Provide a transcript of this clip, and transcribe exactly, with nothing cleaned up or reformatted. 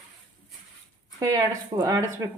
ಕೈ ಆಡಿಸ್ಕೊ ಆಡಿಸ್ಬೇಕು.